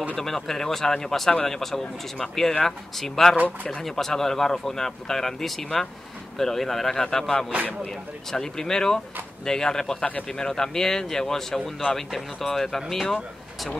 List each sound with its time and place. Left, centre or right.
0.2 s speech: centre